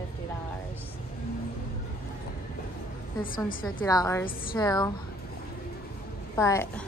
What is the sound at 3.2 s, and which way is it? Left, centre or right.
Speech, left.